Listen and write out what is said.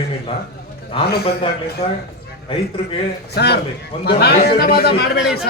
ಏನಿಲ್ಲ. ನಾನು ಬಂದಾಗ್ಲಿಂದ ರೈತರಿಗೆ ಒಂದು ಪಲಾಯನವಾದ ಮಾಡಬೇಡಿ.